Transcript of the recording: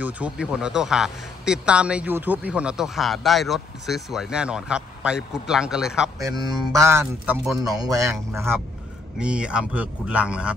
YouTube นิพนธ์ออโต้คาร์ติดตามใน YouTube นิพนธ์ออโต้คาร์ได้รถสวยๆแน่นอนครับ ไปกุดลังกันเลยครับ เป็นบ้านตำบลหนองแวงนะครับ นี่อำเภอกุดลังนะครับ